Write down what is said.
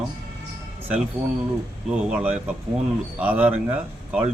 Cell ఫోన్లలో వాళ్ళ యొక్క ఫోన్లు ఆధారంగా కాల్.